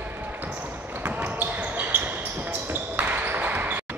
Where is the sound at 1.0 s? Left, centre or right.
Right.